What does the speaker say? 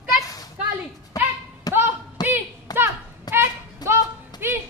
Cut खाली। 1 2 3 4 1 2 3।